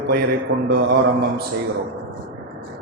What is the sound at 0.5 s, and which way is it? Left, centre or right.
Mantra, right.